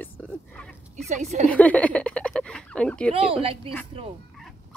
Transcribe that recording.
Isa-isa lang. Ang cute. Throw, like this, throw.